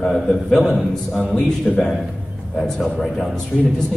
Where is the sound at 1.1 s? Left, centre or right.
Centre.